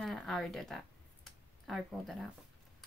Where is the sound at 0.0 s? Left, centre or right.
Centre.